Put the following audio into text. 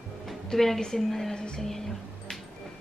Tuviera que ser una de las dos, sería yo.